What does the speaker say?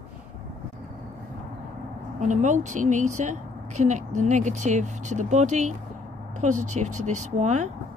On a multimeter, connect the negative to the body, positive to this wire.